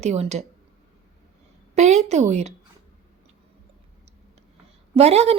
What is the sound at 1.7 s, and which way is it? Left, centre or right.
Speech, right.